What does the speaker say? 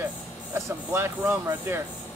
That's some black rum right there.